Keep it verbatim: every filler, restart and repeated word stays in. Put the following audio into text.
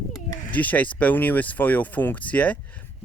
Dzisiaj spełniły swoją funkcję.